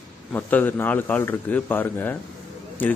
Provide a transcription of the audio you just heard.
மொத்தம் இது 4 கால் இருக்குது பாருங்கள். இது.